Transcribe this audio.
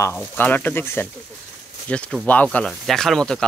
কালারটা দেখছেন, just wow colour, দেখার মতো।